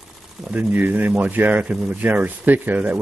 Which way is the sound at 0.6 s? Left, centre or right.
Right.